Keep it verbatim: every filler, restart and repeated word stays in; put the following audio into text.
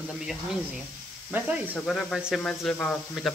Anda meio ruinzinha. Mas é isso, agora vai ser mais levar comida.